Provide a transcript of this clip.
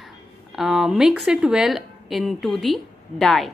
Mix it well into the dye.